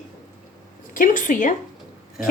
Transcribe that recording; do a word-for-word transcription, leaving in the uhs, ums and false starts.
Kemik suyu.